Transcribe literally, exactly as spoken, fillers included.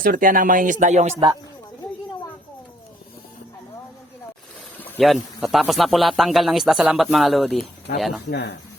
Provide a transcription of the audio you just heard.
Surtihan ng mangingisda yung isda. Yan, natapos na po lahat tanggal ng isda sa lambat, mga lodi. Ayan, oh. Na.